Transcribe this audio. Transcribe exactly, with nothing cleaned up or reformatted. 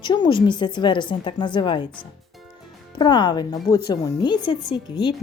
Чому ж місяць вересень так називається? Правильно, бо у цьому місяці квітне.